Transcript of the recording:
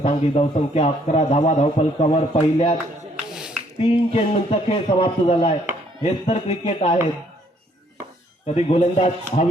सांघिक धावसंख्या 11 धावा धावफलकावर. पहिल्या तीन चेंडूंचा खेळ समाप्त झालाय. हेच तर क्रिकेट आहे. कधी गोलंदाज हवी.